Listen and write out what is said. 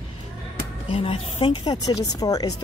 And I think that's it as far as the